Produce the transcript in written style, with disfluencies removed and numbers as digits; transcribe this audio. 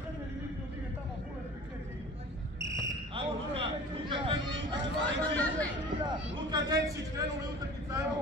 Ajmo, Luka, Luka, krenula je utakmica, Dečić. Luka Dečić, krenula je utakmica, ajmo.